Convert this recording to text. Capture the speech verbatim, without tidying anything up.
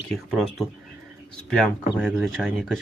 Таких просто з плямками, як звичайні качки.